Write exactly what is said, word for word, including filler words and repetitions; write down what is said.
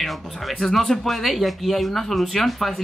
Pero pues a veces no se puede y aquí hay una solución fácil.